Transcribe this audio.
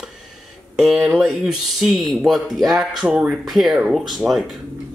and let you see what the actual repair looks like.